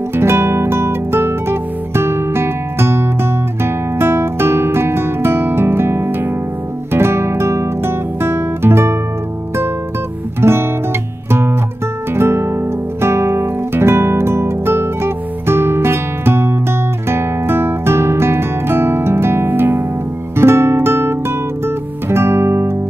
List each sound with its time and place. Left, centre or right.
0.1 s music: right
3.6 s guitar: right
10.4 s guitar: right
12.1 s music: right
17.1 s guitar: right
20.3 s music: right